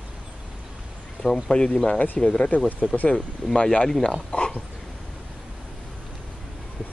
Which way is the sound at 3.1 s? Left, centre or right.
Centre.